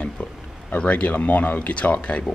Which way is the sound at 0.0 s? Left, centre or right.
Left.